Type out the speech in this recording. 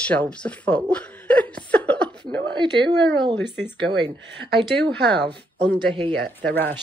Shelves are full, so I've no idea where all this is going. I do have under here, there are